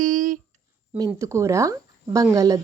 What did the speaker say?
మెంతుకూర, బంగాళ.